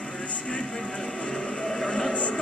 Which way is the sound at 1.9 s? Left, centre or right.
Centre.